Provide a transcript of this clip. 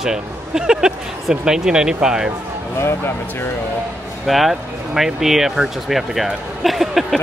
Since 1995. I love that material. That might be a purchase we have to get.